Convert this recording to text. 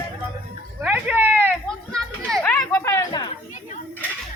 এই যে, এই গোপালের মা।